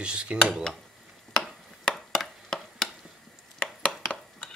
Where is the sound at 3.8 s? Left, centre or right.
Left.